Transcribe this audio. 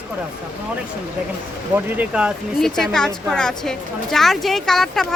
করা আছে আপনার, অনেক সুন্দর। দেখেন বডির কাজ, নিচে কাজ করা আছে। যার যেই কালারটা।